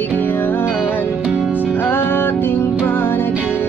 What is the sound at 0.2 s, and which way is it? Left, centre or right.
Music, left.